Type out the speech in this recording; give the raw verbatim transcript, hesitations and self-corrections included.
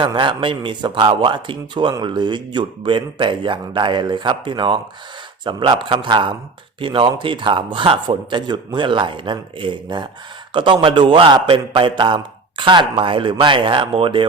องนะไม่มีสภาวะทิ้งช่วงหรือหยุดเว้นแต่อย่างใดเลยครับพี่น้อง สำหรับคำถามพี่น้องที่ถามว่าฝนจะหยุดเมื่อไหร่นั่นเองนะก็ต้องมาดูว่าเป็นไปตามคาดหมายหรือไม่ฮะโมเดล